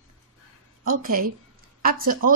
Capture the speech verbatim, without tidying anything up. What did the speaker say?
Okay, after all.